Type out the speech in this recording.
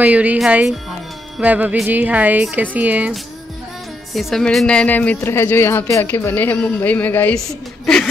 मयूरी हाय, वैभवी जी हाय, कैसी हैं? ये सब मेरे नए नए मित्र हैं जो यहाँ पे आके बने हैं मुंबई में गाइस।